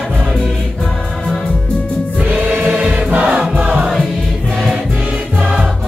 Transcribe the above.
Katolika. Zikomo ife.